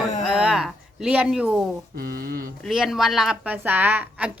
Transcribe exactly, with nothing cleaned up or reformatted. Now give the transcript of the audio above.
เออ เรียนอยู่ อืม เรียนวันละภาษาอังกฤษ